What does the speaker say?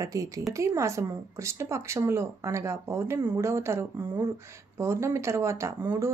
ప్రతీతి. ప్రతి మాసము కృష్ణపక్షములో అనగా పౌర్ణమి తరువాత 3,